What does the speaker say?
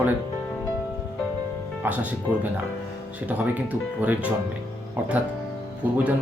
ফলের আশা সে করবে না, সেটা হবে কিন্তু পরের জন্মে। অর্থাৎ পূর্বজন্মে।